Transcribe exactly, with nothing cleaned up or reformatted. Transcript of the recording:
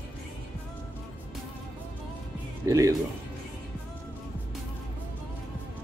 Beleza, ó.